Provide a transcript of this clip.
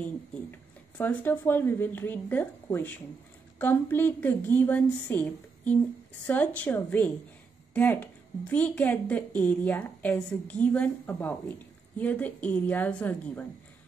It. First of all, we will read the question. Complete the given shape in such a way that we get the area as given above it. Here the areas are given.